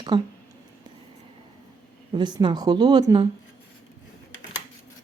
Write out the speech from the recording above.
Весна холодна.